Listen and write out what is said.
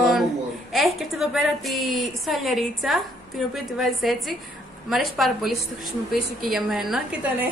Έχει και αυτή εδώ πέρα τη σαλιαρίτσα, την οποία τη βάζεις έτσι. Μ' αρέσει πάρα πολύ, θα το χρησιμοποιήσω και για μένα. Και ήταν.